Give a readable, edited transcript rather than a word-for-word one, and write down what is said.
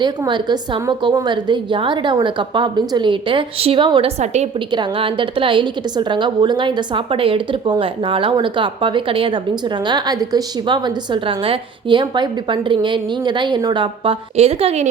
உதயகுமாருக்கு செம்ம கோபம் வருது. யாருடா உனக்கு அப்பா அப்படின்னு சொல்லிட்டு சிவாவோட சட்டையை பிடிக்கிறாங்க. அந்த இடத்துல அயலி கிட்ட சொல்றாங்க, ஒழுங்கா இந்த சாப்பாடை எடுத்துட்டு போங்க, நான்லாம் உனக்கு அப்பாவே கிடையாது அப்படின்னு சொல்றாங்க. அதுக்கு சிவா வந்து சொல்றாங்க, ஏன்பா இப்படி பண்றீங்க, நீங்க தான் என்னோட அப்பா, எதுக்காக என்னை